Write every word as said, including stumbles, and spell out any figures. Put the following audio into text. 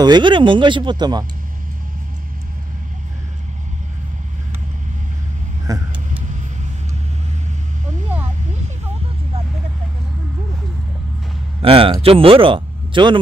왜 그래 뭔가 싶었더만. 언니야, 이십오 도주가 안 되겠다. 이거는. 예, 좀 멀어. 저거는.